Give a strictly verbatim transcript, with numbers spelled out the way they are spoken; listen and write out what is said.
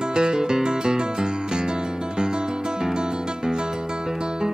(no speech)